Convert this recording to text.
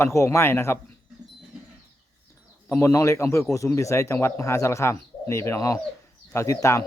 านโคกไม้นะครับ ตำบลหนองเล็กอำเภอโกสุมพิสัยจังหวัดมหาสารคามนี่พี่น้องเฮาฝากติดตาม